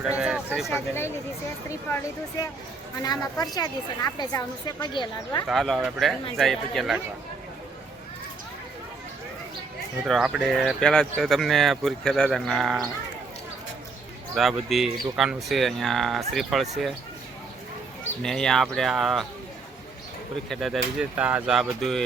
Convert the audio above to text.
આપણે પ્રસાદી લઈ લીધી છે, શ્રીફળ લીધું છે અને આમાં પ્રસાદી છે ને આપણે જવાનું છે પગે લાગવા. તો હાલો, હવે આપણે જઈએ પગે લાગવા. મિત્રો, આપણે પહેલાં તો તમને પુરખિયા દાદાના આ બધી દુકાનો છે, અહીંયા શ્રીફળ છે ને અહીંયા આપણે આ પુરખિયા દાદા વિજેતા આ બધું.